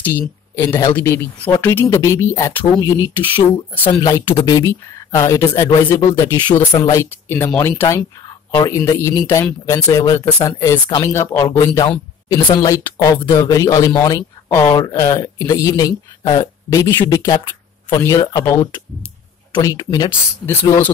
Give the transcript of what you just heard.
In the healthy baby. For treating the baby at home, you need to show sunlight to the baby. It is advisable that you show the sunlight in the morning time or in the evening time, whensoever the sun is coming up or going down. In the sunlight of the very early morning or in the evening, baby should be kept for near about 20 minutes. This will also